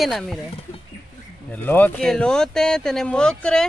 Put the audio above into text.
Mire. Elote. Elote, tenemos ocre.